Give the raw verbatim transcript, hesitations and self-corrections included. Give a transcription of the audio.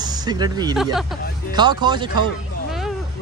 Cigarette P रही है। खाओ खाओ इसे खाओ।